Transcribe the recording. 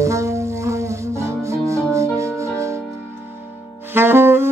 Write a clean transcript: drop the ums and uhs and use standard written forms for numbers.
(no speech)